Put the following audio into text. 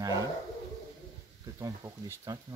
Aí, que eu tô um pouco distante, não.